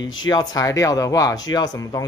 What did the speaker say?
需要材料的话，需要什么东